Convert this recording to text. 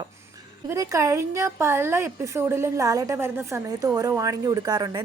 ഇവരെ കഴിഞ്ഞ പല എപ്പിസോഡിലും ലാലേട്ടൻ വരുന്ന സമയത്ത് ഓരോ വാണിംഗ് കൊടുക്കാറുണ്ട്.